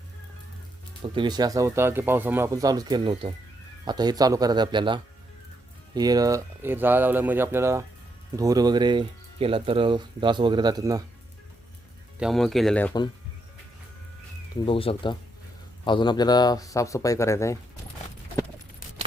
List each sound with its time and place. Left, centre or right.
1.0 s speech: centre
12.2 s speech: centre
14.6 s speech: centre